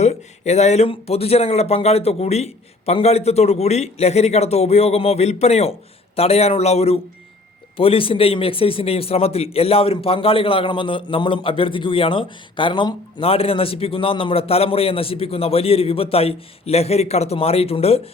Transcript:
ഏതായാലും പൊതുജനങ്ങളുടെ പങ്കാളിത്തത്തോടു കൂടി ലഹരിക്കടത്തോ ഉപയോഗമോ വിൽപ്പനയോ തടയാനുള്ള ഒരു പോലീസിൻ്റെയും എക്സൈസിൻ്റെയും ശ്രമത്തിൽ എല്ലാവരും പങ്കാളികളാകണമെന്ന് നമ്മളും അഭ്യർത്ഥിക്കുകയാണ്. കാരണം നാടിനെ നശിപ്പിക്കുന്ന, നമ്മുടെ തലമുറയെ നശിപ്പിക്കുന്ന വലിയൊരു വിപത്തായി ലഹരിക്കടത്ത് മാറിയിട്ടുണ്ട്.